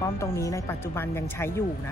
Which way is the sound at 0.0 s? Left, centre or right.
Centre.